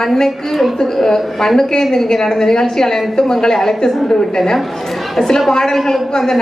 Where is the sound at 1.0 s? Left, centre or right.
Centre.